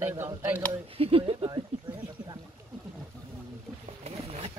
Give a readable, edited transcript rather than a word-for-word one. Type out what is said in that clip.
Rơi hết vào đấy, rơi hết vào thức ăn.